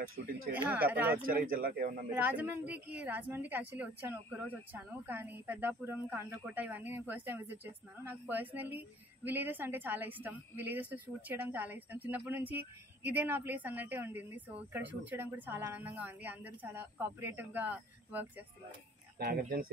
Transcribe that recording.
Shooting చేయడం గతంలో వచ్చారు ఈ జిల్లాకి ఏమన్నా మీరు? రాజమండ్రికి యాక్చువల్లీ వచ్చాను, ఒక్కరోజు వచ్చాను. కానీ పెద్దాపురం, కాండ్రకోట ఇవన్నీ నేను first time visit చేస్తున్నాను. నాకు పర్సనల్లీ విలేజెస్ అంటే చాలా ఇష్టం. విలేజెస్లో షూట్ చేయడం చాలా ఇష్టం. చిన్నప్పటి నుంచి ఇదే నా ప్లేస్ అన్నట్టే ఉండింది. సో ఇక్కడ షూట్ చేయడం కూడా చాలా ఆనందంగా ఉంది. అందరూ చాలా కోఆపరేటివ్గా వర్క్ చేస్తున్నారు. నాగార్జున.